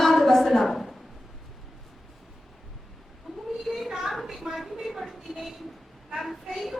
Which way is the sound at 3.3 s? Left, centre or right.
Centre.